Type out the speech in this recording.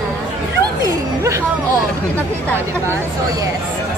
Blooming! Oo, kita-kita. Diba? So, yes.